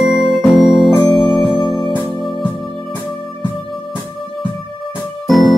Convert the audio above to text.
(no speech)